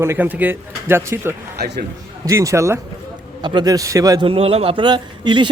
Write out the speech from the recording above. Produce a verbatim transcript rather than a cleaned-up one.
এখান থেকে যাচ্ছি তো। আইসেন। জি ইনশাল্লাহ, আপনাদের সেবায় ধন্য হলাম। আপনারা ইলিশ।